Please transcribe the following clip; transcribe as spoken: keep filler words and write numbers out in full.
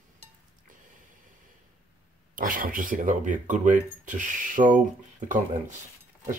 I was just thinking that would be a good way to show the contents. Let's